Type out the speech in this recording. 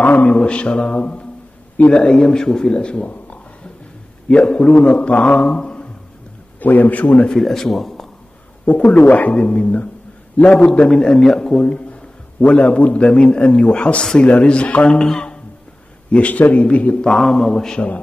الطعام والشراب إلى أن يمشوا في الأسواق، يأكلون الطعام ويمشون في الأسواق. وكل واحد منا لا بد من أن يأكل، ولا بد من أن يحصل رزقا يشتري به الطعام والشراب.